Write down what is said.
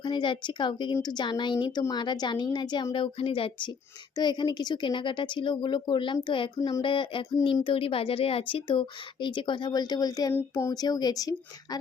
ওখানে যাচ্ছি কাউকে কিন্তু জানাইনি, তো মারা জানেই না যে আমরা ওখানে যাচ্ছি। তো এখানে কিছু কেনাকাটা ছিল, ওগুলো করলাম। তো এখন আমরা নিমতৌড়ি বাজারে আছি। তো এই যে কথা বলতে বলতে আমি পৌঁছেও গেছি। আর।